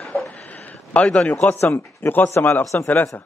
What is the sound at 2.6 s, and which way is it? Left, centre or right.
Speech, left.